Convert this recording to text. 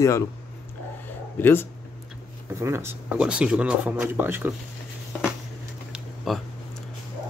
Zero. Beleza? Então vamos nessa. Agora sim, jogando na fórmula de Bhaskara. Ó.